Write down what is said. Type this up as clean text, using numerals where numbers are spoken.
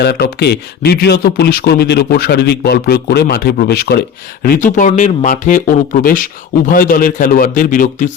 টপকে ডিউটিরত পুলিশ কর্মীদের ওপর শারীরিক বল প্রয়োগ করে মাঠে প্রবেশ করে। ঋতুপর্ণের মাঠে অনুপ্রবেশ উভয় দলের খেলোয়াড়দের বিরক্তি।